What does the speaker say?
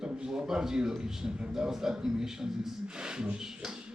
To by było bardziej logiczne, prawda? Ostatni miesiąc jest krótszy.